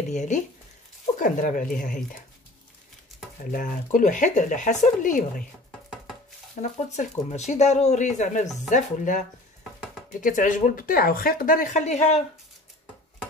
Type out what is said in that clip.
ديالي وكنضرب عليها هيدا، على كل واحد على حسب اللي يبغي. أنا قلت لكم ماشي ضروري زعما بزاف، ولا اللي كتعجبو البطيعه واخا يقدر يخليها.